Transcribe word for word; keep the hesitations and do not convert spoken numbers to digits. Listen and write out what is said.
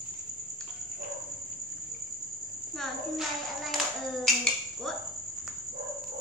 หนอนกินอะไรอะไรเอ่ยโอ๊ย